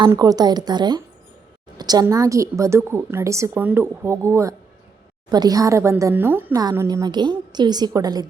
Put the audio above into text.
ಅಂದ್ಕೊಳ್ತಾ ಇರ್ತಾರೆ. ಚೆನ್ನಾಗಿ ಬದುಕು ನಡೆಸಿಕೊಂಡು ಹೋಗುವ ಪರಿಹಾರವೊಂದನ್ನು ನಾನು ನಿಮಗೆ ತಿಳಿಸಿಕೊಡಲಿದ್ದೇನೆ.